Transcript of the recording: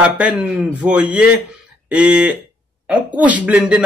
Apèn voye e on kouch blende.